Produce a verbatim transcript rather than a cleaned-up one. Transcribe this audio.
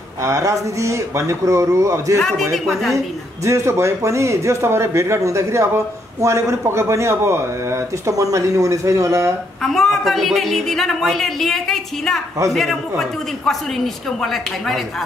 राजनीति भन्ने कुरोहरू अब जे जस्तो भए पनि जे जस्तो भए पनि जे जस्तो भएर भेटघाट हुँदाखेरि अब उहाँले पनि पक्कै पनि अब त्यस्तो मनमा लिनुहुने छैन होला। म त लिनै लिँदिनँ, मैले लिएकै थिइनँ। मेरो मुखमा त्यो दिन कसरी निस्क्यो मलाई थाहा, मैले थाहा।